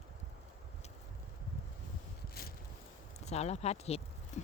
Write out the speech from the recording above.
สารพัดเห็ด